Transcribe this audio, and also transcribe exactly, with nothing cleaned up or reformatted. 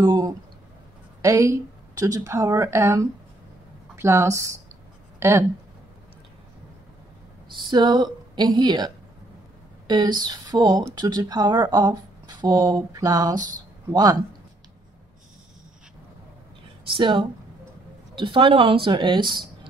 A to the power m plus n. So in here is four to the power of four plus one. So the final answer is.